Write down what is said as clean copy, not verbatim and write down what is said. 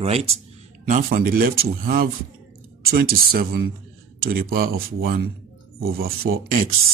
Right? Now from the left we have 27 to the power of 1 over 4x.